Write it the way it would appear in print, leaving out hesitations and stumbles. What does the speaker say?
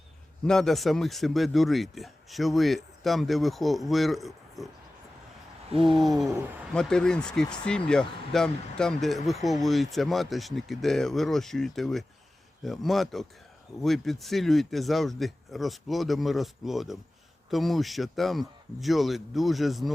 Надо самих себе дурити, що ви там, де ви у материнських сім'ях, там, де виховуються маточники, де вирощуєте ви маток, ви підсилюєте завжди розплодом і розплодом, тому що там бджоли дуже.